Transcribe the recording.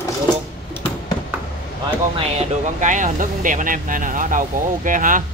Vô luôn. Rồi con này được con cái hình thức cũng đẹp anh em. Đây nè, nó đầu cổ ok ha.